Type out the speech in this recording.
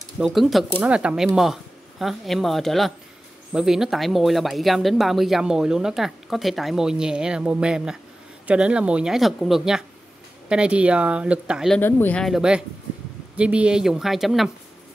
Độ cứng thực của nó là tầm M ha, M trở lên. Bởi vì nó tải mồi là 7 gram đến 30 gram mồi luôn đó các. Có thể tải mồi nhẹ nè, mồi mềm nè, cho đến là mồi nhái thật cũng được nha. Cái này thì lực tải lên đến 12 lb. Dây BE dùng 2.5.